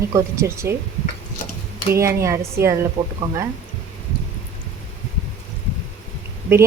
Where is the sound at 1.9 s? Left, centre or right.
Centre.